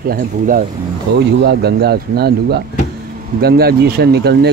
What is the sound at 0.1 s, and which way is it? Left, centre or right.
Speech, right.